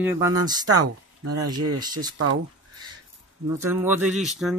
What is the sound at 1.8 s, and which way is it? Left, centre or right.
Speech, centre.